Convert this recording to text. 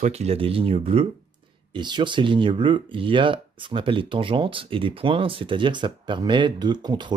Qu'il y a des lignes bleues, et sur ces lignes bleues, il y a ce qu'on appelle des tangentes et des points, c'est-à-dire que ça permet de contrôler.